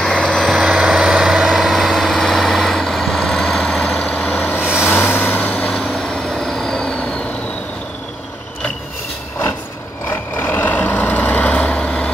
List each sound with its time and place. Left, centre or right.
0.0 s vehicle: centre
0.5 s vehicle: centre
4.8 s vehicle: left
5.7 s vehicle: centre
10.0 s vehicle: left